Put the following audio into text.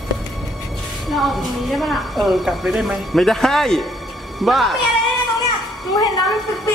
เราออกตรงนี้ได้ปะล่ะ เออกลับเลยได้ไหม ไม่ได้ บ้า มีอะไรแน่ๆตรงเนี้ยหนูเห็นน้ำมันเปี